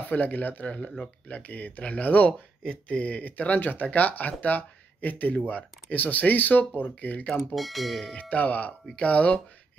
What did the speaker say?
Fue la que trasladó este rancho hasta acá, hasta este lugar. Eso se hizo porque el campo que estaba ubicado